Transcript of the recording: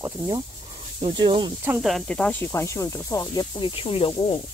거든요. 요즘 창들한테 다시 관심을 줘서 예쁘게 키우려고.